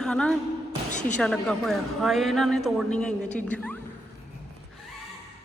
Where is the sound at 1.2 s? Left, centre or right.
Centre.